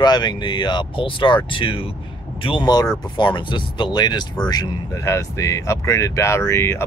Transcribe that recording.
Driving the Polestar 2 dual motor performance. This is the latest version that has the upgraded battery,